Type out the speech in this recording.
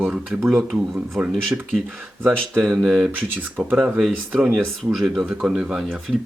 Trybu lotu, wolny, szybki, zaś ten przycisk po prawej stronie służy do wykonywania.